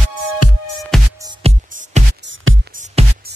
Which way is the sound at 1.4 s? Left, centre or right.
Right.